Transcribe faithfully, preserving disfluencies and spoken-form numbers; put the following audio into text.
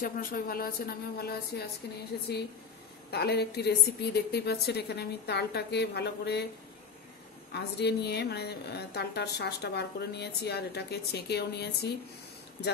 আপনারা সবাই ভালো আছেন, আমিও ভালো আছি। আজকে নিয়ে এসেছি তালের একটি রেসিপি। দেখতেই পাচ্ছেন এখানে আমি তালটাকে ভালো করে আঁচড়িয়ে নিয়ে মানে তালটার শ্বাসটা বার করে নিয়েছি, আর এটাকে ছেঁকেও নিয়েছি।